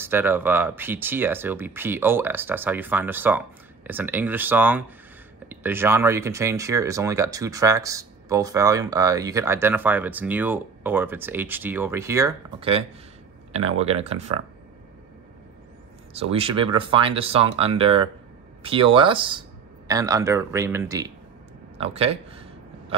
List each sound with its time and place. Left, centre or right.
0.0 s speech: centre
16.1 s speech: centre
21.7 s a sound: centre